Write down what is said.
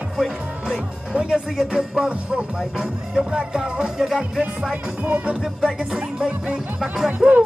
Quickly, when you see a dip by the strobe light, you black, I hope you got good sight. For the dip that you see may be not crack.